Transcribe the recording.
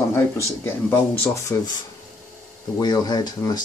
I'm hopeless at getting bowls off of the wheelhead unless